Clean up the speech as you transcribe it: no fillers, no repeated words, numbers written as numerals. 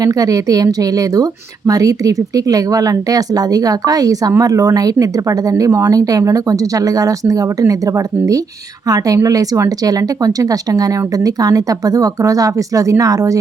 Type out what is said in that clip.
Chicken curry అయితే ఏం చేయలేదు. మరి 3:50కి లెగవాలంటే అసలు అది కాక ఈ సమ్మర్లో నైట్ నిద్ర పడదండి. మార్నింగ్ టైంలోనే కొంచెం చల్లగాలి వస్తుంది కాబట్టి నిద్ర పడుతుంది. ఆ టైంలో లేచి వంట చేయాలంటే కొంచెం కష్టంగానే ఉంటుంది. కానీ తప్పదు. ఒక్కరోజు ఆఫీస్లో తిన్న ఆ రోజు.